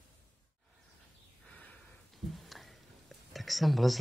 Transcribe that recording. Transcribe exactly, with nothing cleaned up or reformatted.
Tak jsem vlezla.